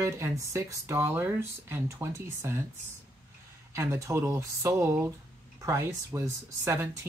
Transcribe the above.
$106.20, and the total sold price was $17.